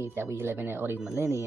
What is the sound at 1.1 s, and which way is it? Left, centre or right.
Speech, right.